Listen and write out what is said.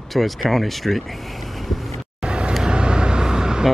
Towards County Street. Now